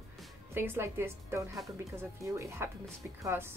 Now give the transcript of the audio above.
Things like this don't happen because of you, it happens because